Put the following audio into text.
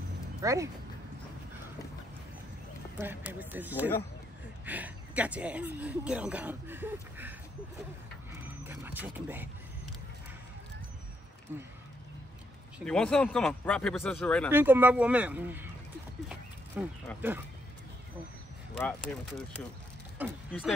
Ready? Rock, paper, scissors, shoot. Got your ass. Get on gone. Got my chicken back. You want some? Come on. Rock, paper, scissors, shoot right now. You can come back 1 minute. Rock, paper, scissors, shoot. You stay.